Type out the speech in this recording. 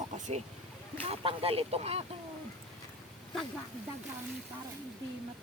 Kasi matanggal itong aking dagang para hindi.